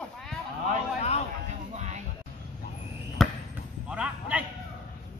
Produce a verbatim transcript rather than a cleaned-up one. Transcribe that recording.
Rồi sao? Bỏ ra, đây.